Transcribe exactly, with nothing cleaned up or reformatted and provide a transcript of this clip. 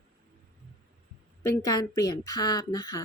เป็นการเปลี่ยนภาพนะคะ